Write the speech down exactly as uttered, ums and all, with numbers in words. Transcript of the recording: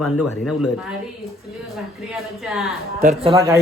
बांधले भारी ना उलट. भारी, चुलीवर भाकरी करायच्या. तर चला.